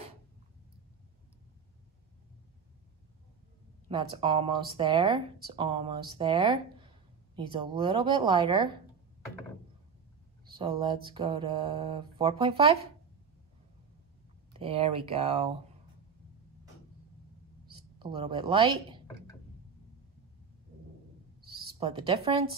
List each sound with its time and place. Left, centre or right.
3.9 s speech: centre
10.5 s speech: centre
14.5 s speech: centre
17.9 s speech: centre
21.5 s speech: centre